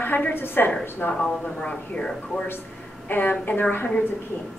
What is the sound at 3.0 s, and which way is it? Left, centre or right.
Speech, left.